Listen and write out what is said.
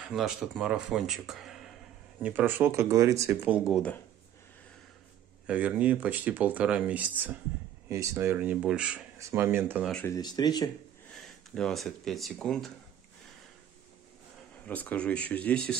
Наш тут марафончик. Не прошло, как говорится, и полгода. А вернее, почти полтора месяца. Если, наверное, не больше. С момента нашей здесь встречи. Для вас это 5 секунд. Расскажу еще здесь.